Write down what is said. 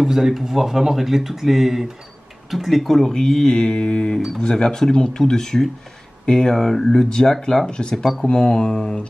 Vous allez pouvoir vraiment régler toutes les coloris et vous avez absolument tout dessus. Et le diac là, je sais pas comment.